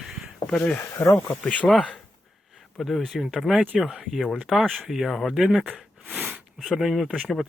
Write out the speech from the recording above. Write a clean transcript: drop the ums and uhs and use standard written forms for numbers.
Переробка пішла. Подивився в інтернеті, є вольтаж, є годинник. Всередині внутрішньої.